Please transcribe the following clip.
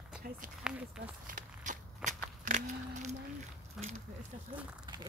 Scheiße, krank ist das. Ah, Mann. Wer ist da drin?